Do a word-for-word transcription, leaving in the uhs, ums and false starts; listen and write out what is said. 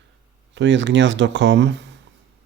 Tu jest gniazdo COM.